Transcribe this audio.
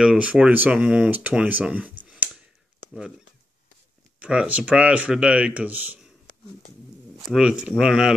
Other was 40 something, one was 20 something. But surprise for today, because really running out.